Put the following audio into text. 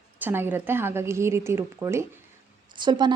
ಚೆನ್ನಾಗಿರುತ್ತೆ. ಹಾಗಾಗಿ ಈ ರೀತಿ ರುಬ್ಕೊಳ್ಳಿ. ಸ್ವಲ್ಪ.